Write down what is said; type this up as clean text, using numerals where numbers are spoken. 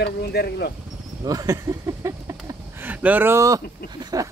Blunder iki lho. Loro.